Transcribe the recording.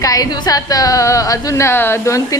काही दिवसात अजून 2-3.